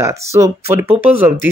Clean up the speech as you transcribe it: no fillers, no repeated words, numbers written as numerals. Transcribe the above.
So for the purpose of this